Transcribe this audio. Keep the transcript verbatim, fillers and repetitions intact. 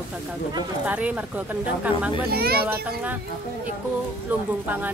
Bakal tetep lestari mergo kendeng kang manggon ning Jawa Tengah iku lumbung pangan.